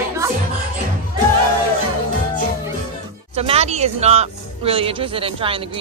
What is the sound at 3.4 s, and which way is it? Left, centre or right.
Music, centre.